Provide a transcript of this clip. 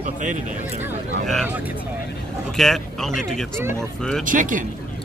Buffet today with everybody. Yeah. Okay, I'll need to get some more food. Chicken.